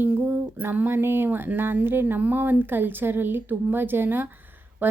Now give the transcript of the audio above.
ನಮ್ಮನೆ ಅಂದರೆ ನಮ್ಮ ಒಂದು ಕಲ್ಚರಲ್ಲಿ ತುಂಬ ಜನ.